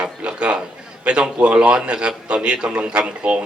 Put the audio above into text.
แล้วก็ไม่ต้องกลัวร้อนนะครับ ตอนนี้กำลังทำโครง